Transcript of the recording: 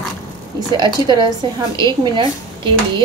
इसे अच्छी तरह से हम 1 मिनट के लिए।